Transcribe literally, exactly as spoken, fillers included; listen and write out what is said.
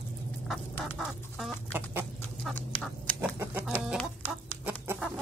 (no speech)